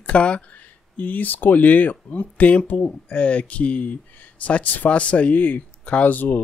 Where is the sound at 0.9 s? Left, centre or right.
Left.